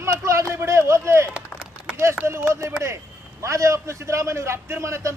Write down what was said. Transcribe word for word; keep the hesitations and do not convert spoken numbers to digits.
ಮಕ್ಕಳು ಆಗ್ಲಿ ಬಿಡಿ, ಓದ್ಲಿ, ವಿದೇಶದಲ್ಲಿ ಓದ್ಲಿ ಬಿಡಿ. ಮಹಾದೇವಪ್ಪನ ಸಿದ್ದರಾಮಯ್ಯ ಇವ್ರು ಅಪ್ತಿರ್ಮಾನ ತಂದು.